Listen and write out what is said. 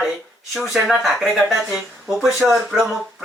शिवसेना ठाकरे गटाचे उपशहर प्रमुख.